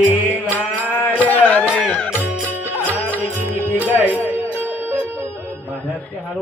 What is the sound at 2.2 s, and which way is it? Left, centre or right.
Music, right.